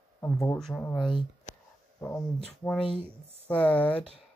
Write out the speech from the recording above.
unfortunately. But on the 23rd.